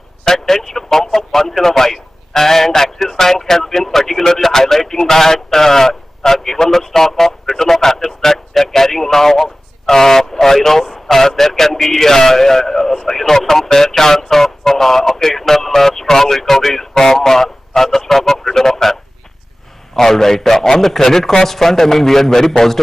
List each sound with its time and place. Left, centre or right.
0.2 s a man's voice: centre
20.0 s a man's voice: centre